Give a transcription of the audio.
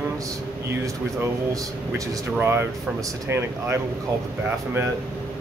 Used with ovals, which is derived from a satanic idol called the Baphomet.